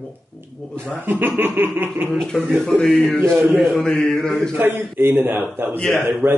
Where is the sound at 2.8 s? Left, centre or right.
Left.